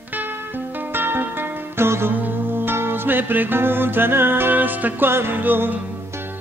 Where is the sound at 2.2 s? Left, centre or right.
Right.